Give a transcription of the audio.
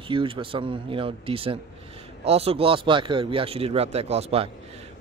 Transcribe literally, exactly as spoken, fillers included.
Huge, but something, you know, decent. Also gloss black hood. We actually did wrap that gloss black.